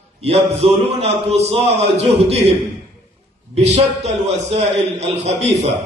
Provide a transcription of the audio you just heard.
يبذلون قصارى جهدهم بشتى الوسائل الخبيثة.